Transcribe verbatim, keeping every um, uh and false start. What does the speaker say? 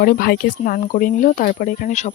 পরে ভাইকে স্নান করিয়ে নিল, তারপরে এখানে সব।